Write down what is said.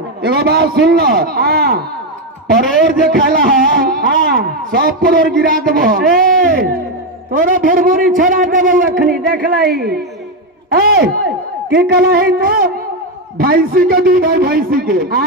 एगो बात सुन लो। हाँ। परोर जे खाला है। हाँ। सब परोर गिरा देबो। ए तोरो भुरभुरी छोड़ा देबो अखनी देख लही। ए की कहलही तू? भैंसी के दूध है, भैंसी के।